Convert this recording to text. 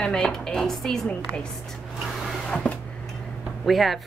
I make a seasoning paste. We have